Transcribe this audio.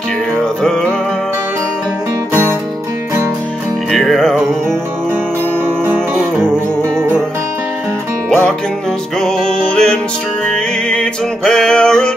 Together. Yeah, ooh, walking those golden streets in paradise.